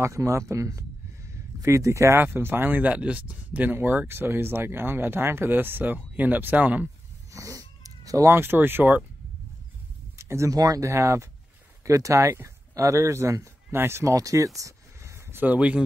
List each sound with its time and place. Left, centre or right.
0.0 s speech: right
2.1 s speech: right
7.3 s cat: right
8.3 s speech: right
10.1 s a sound: right
10.5 s speech: right
12.7 s speech: right
14.1 s speech: right
15.3 s speech: right